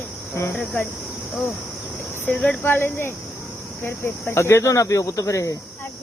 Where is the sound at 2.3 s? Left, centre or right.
Centre.